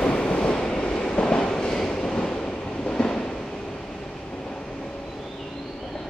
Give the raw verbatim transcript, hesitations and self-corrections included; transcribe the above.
(no speech)